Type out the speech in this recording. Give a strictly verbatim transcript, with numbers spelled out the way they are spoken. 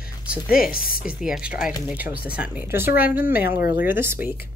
So this is the extra item they chose to send me. It just arrived in the mail earlier this week.